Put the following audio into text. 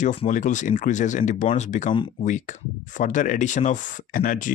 Of molecules increases and the bonds become weak. Further addition of energy.